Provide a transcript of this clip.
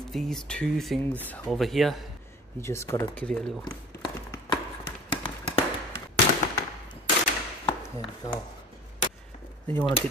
These two things over here, you just got to give it a little. There we go. Then you want to get